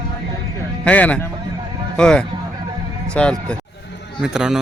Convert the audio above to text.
आहे का ना? होय, चालतंय मित्रांनो.